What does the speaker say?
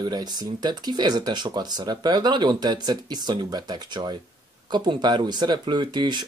Egy szintet, kifejezetten sokat szerepel, de nagyon tetszett, iszonyú beteg csaj. Kapunk pár új szereplőt is.